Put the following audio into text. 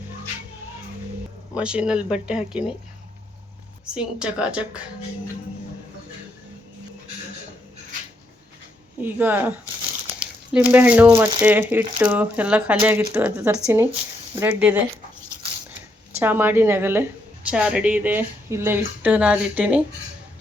ಮಷೀನಲ್ಲಿ ಬಟ್ಟೆ ಹಾಕೀನಿ. ಸಿಂಕ್ ಚಕಾಚಕ್. ಈಗ ಲಿಂಬೆಹಣ್ಣು ಮತ್ತು ಹಿಟ್ಟು ಎಲ್ಲ ಖಾಲಿಯಾಗಿತ್ತು, ಅದು ತರ್ಸೀನಿ. ಬ್ರೆಡ್ ಇದೆ. ಚಹಾ ಮಾಡೀನಿ ಆಗಲೇ, ಚಹಾ ರೆಡಿ ಇದೆ. ಇಲ್ಲೇ ಹಿಟ್ಟು ನಾದಿಟ್ಟೀನಿ.